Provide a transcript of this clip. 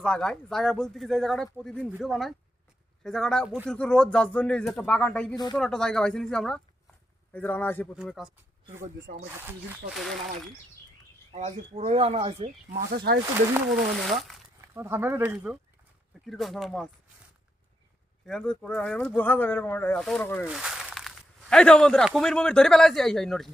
জায়গায় জায়গায় বলতে কি, যে জায়গাটা প্রতিদিন ভিডিও বানাই সেই জায়গাটা অতিরিক্ত রোদ, যার জন্য এই যে একটা বাগান টাইপের মতন একটা জায়গা বাইছে নিয়েছি আমরা। এই যে রানা আছে, প্রথমে কাজ শুরু করে দিয়েছে। আমরা সব কিছু জিনিসপত্র আনা আছি, আর আজকে পুরোই আনা আছে। মাছের সাইজ তো দেখিস প্রথমে, তোমরা থামলে দেখিস কীরকম সব মাছ। সেখান থেকে করে এর মধ্যে বোঝা যাবে এরকম একটা এত বড় করে। এই তো বন্ধুরা, কুমির মুমির ধরে ফেলাইছি। এই নড়িস।